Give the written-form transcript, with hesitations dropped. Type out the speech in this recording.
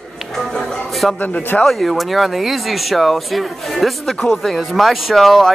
Something to tell you when you're on the Eazy Show. See, this is the cool thing. This is my show.